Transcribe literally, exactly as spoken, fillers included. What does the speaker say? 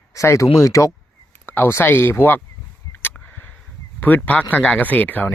ใส่ถุงมือจก เอาใส่พวก พืชผักทางการเกษตรเขา.